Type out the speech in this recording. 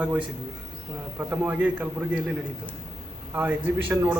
ಭಾಗವಹಿಸಿದ್ವಿ. ಪ್ರಥಮವಾಗಿ ಕಲಬುರಗಿಯಲ್ಲಿ ನಡೆಯಿತು. ಆ ಎಕ್ಸಿಬಿಷನ್ ನೋಡೋ.